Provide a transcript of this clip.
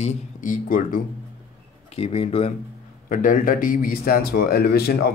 Equal to Kb into M. But delta TB stands for elevation of